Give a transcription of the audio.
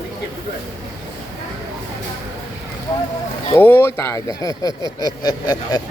โอ้ยตายจ้ะ